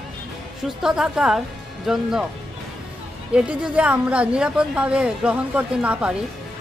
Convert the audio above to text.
সুস্থ থাকার জন্য এটি যদি আমরা নিরাপদভাবে গ্রহণ করতে না পারি।